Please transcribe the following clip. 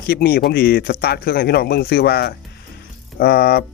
คลิปนี้ผมสิสตาร์ทเครื่องให้พี่น้องเบิ่งซื่อว่า